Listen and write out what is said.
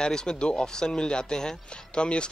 यार इसमें दो ऑप्शन मिल जाते हैं, तो हम ये।